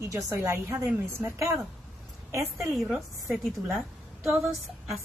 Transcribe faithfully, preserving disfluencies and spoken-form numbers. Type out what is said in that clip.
Y yo soy la hija de Miss Mercado. Este libro se titula Todos.